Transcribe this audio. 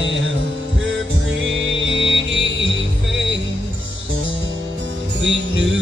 Her pretty face, and we knew.